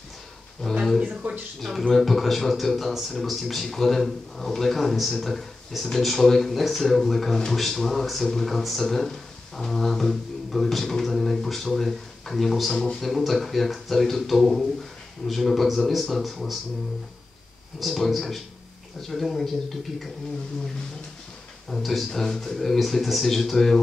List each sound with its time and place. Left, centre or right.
1.0 s speech: right
1.6 s speech: centre
17.7 s speech: centre
21.6 s speech: centre